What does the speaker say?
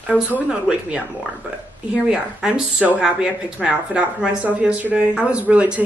I was hoping that would wake me up more, but here we are. I'm so happy I picked my outfit out for myself yesterday. I was really